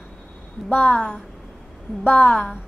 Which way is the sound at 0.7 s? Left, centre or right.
Left.